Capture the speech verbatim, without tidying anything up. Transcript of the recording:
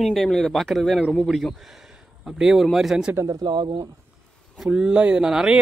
Evening டைமில் இதை பார்க்குறது தான் எனக்கு ரொம்ப பிடிக்கும். அப்படியே ஒரு மாதிரி சன்செட் அந்த இடத்துல ஆகும் ஃபுல்லாக. இதை நான் நிறைய.